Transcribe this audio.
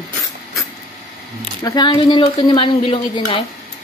Nasaan yung niluto ni Manong Bilong idin ay?